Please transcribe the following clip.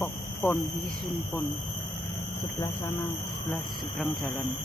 Pond, Yishun Pond. Sebelah sana, sebelah seberang jalan.